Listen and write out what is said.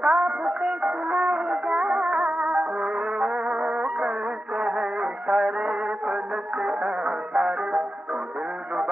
ख्वाब पे सुनाए जा। करते हैं इशारे फलक से तारे।